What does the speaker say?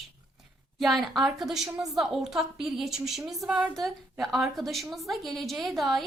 Yani arkadaşımızla ortak bir geçmişimiz vardı ve arkadaşımızla geleceğe dair